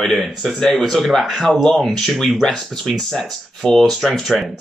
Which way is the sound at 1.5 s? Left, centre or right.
Centre.